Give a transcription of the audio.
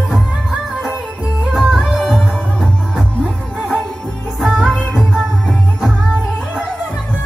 है म्हारी दिवाली, मन महल की सारी दीवारें थारे रंग रंग।